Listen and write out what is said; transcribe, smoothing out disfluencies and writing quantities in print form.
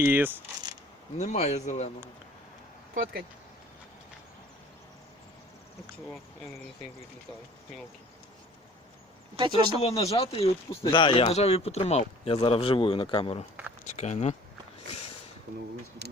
Іс. Немає зеленого. Фоткай. Чого? Я не тихенько відлітаю. Мелкий. Треба Опять вийшло? було нажати і відпустити. Да, я. Нажав і потримав. Я зараз вживую на камеру. Чекай, ну.